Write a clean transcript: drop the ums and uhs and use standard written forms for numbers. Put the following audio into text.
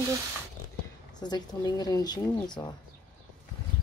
Essas daqui estão bem grandinhas, ó.